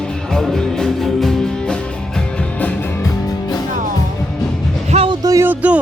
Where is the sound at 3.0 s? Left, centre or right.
Left.